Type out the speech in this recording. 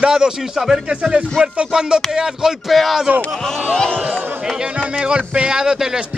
Sin saber qué es el esfuerzo cuando te has golpeado. Que yo no me he golpeado, te lo explico.